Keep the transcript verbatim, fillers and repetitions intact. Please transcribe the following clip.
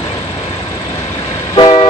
(no speech)